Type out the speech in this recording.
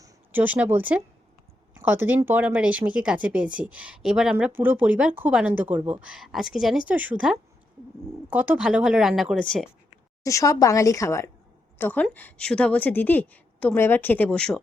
জ্যোৎস্না বলছে, কতদিন পর আমরা রেশমিকে কাছে পেয়েছি, এবার আমরা পুরো পরিবার খুব আনন্দ করব। আজকে জানিস তো সুধা কত ভালো ভালো রান্না করেছে, সব বাঙালি খাবার। তখন সুধা বলছে, দিদি তোমরা এবার খেতে বসো।